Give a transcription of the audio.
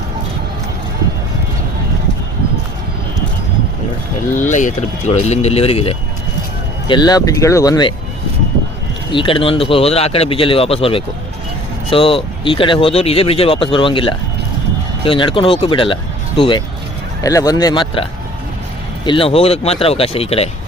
ಎಲ್ಲ ಈ ಥರ ಬ್ರಿಡ್ಜ್ಗಳು ಇಲ್ಲಿಂದ ಇಲ್ಲಿವರೆಗೆ ಇದೆ. ಎಲ್ಲ ಬ್ರಿಡ್ಜ್ಗಳು ಒನ್ ವೇ. ಈ ಕಡೆ ಒಂದು ಹೋದರೆ ಆ ಕಡೆ ಬ್ರಿಡ್ಜಲ್ಲಿ ವಾಪಸ್ ಬರಬೇಕು. ಸೊ ಈ ಕಡೆ ಹೋದವ್ರು ಇದೇ ಬ್ರಿಡ್ಜಲ್ಲಿ ವಾಪಸ್ ಬರುವಂಗಿಲ್ಲ. ನೀವು ನಡ್ಕೊಂಡು ಹೋಗೋಕ್ಕೂ ಬಿಡಲ್ಲ. ಟೂ ವೇ ಎಲ್ಲ, ಒನ್ ವೇ ಮಾತ್ರ. ಇಲ್ಲಿ ನಾವು ಹೋಗೋದಕ್ಕೆ ಮಾತ್ರ ಅವಕಾಶ ಈ ಕಡೆ.